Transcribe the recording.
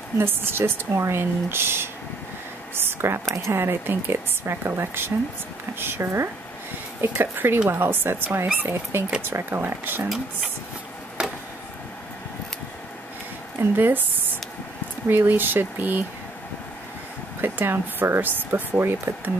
And this is just orange scrap I had. I think it's Recollections. I'm not sure. It cut pretty well, so that's why I say I think it's Recollections. And this really should be put down first before you put the